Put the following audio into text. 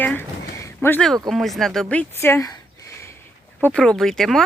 Можливо, комусь знадобиться. Попробуйте.